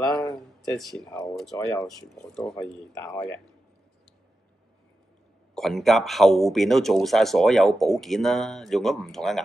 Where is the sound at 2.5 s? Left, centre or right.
Centre.